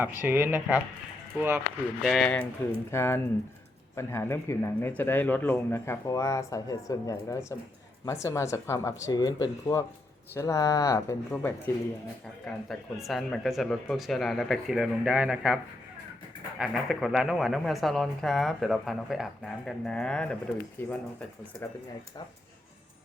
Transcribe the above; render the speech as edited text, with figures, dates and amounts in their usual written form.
อับชื้นนะครับ พวกผื่นแดง ผื่นคัน ปัญหาเรื่องผิวหนังเนี่ยจะได้ลดลงนะครับ เพราะว่าสาเหตุส่วนใหญ่แล้วจะมักจะมาจากความอับชื้น เป็นพวกเชื้อรา เป็นพวกแบคทีเรียนะครับ การตัดขนสั้นมันก็จะลดพวกเชื้อราและแบคทีเรียลงได้นะครับ อาบน้ำตัดขนร้านน้องหวานน้องแมวซาลอนครับ เดี๋ยวเราพาน้องไปอาบน้ำกันนะ เดี๋ยวมาดูอีกทีว่าน้องตัดขนเสร็จแล้วเป็นไงครับ